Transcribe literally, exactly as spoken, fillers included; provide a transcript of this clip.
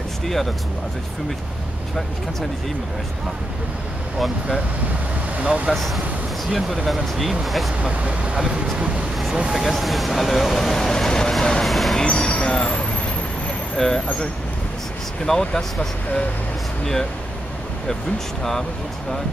Ich stehe ja dazu. Also ich fühle mich, ich, ich kann es ja nicht jedem recht machen. Und äh, genau das passieren würde, wenn man es jedem recht macht. Alle finden es gut, schon vergessen jetzt alle und, und so weiter und reden nicht mehr. Und, äh, also es ist genau das, was äh, ich mir erwünscht habe, sozusagen.